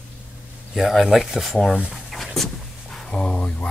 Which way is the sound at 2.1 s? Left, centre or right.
Centre.